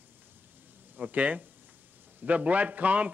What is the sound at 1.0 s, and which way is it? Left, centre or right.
A man's voice, right.